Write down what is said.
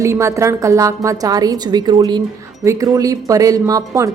3 કલાકમાં 4 ઇંચ, વિક્રોલી પરેલમાં પણ.